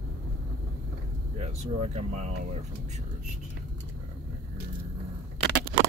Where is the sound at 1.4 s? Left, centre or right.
Right.